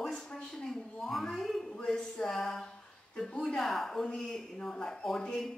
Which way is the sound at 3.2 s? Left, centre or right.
Centre.